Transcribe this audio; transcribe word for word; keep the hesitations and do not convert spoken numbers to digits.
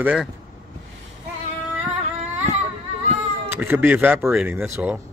There? It could be evaporating, that's all.